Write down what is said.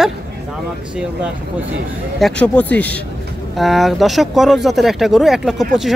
দাম 125। 125। দর্শক, করজ জাতের একটা গরু 1,25,000।